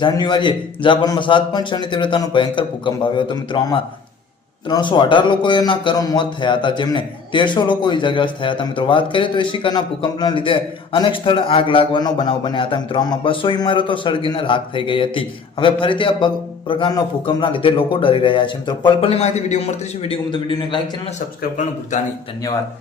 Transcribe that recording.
જાન્યુઆરીએ જાપાનમાં 7.6ની તીવ્રતાનો ભયંકર ભૂકંપ આવ્યો હતો. મિત્રો, આમાં 318 લોકોના કરુણ મોત થયા હતા, જેમને 1300 લોકો ઇજાગ્રસ્ત થયા હતા. મિત્રો, વાત કરીએ તો ઇશિકાના ભૂકંપના લીધે અનેક સ્થળે આગ લાગવાનો બનાવ બન્યા હતા. મિત્રો, આમાં 200 ઇમારતો સળગીને રાખ થઈ ગઈ હતી. હવે ફરીથી આ પ્રકારનો ભૂકંપના લીધે લોકો ડરી રહ્યા છે. મિત્રો, પલપલની માહિતી વિડીયો મળતી છે. વિડીયો ગમે તો વિડીયોને લાઈક, ચેનલને સબસ્ક્રાઈબ કરવાનું ભૂલતા નહીં. ધન્યવાદ.